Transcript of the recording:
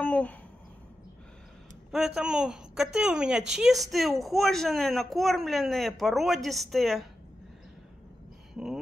Поэтому коты у меня чистые, ухоженные, накормленные, породистые.